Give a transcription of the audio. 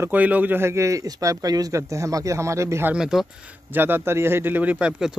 और कोई लोग जो है कि इस पाइप का यूज़ करते हैं। बाकी हमारे बिहार में तो ज़्यादातर यही डिलीवरी पाइप के थ्रू।